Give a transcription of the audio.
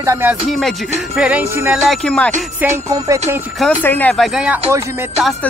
Minhas rimas é diferente, né, leque, mas cê é incompetente, câncer, né? Vai ganhar hoje metástase.